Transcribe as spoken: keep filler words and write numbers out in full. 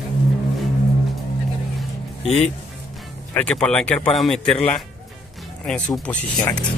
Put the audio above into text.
Y hay que palanquear para meterla en su posición. Exacto.